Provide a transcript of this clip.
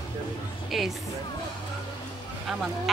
Is I'm an